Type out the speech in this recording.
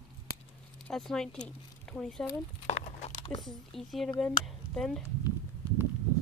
That's 19. 27. This is easier to bend.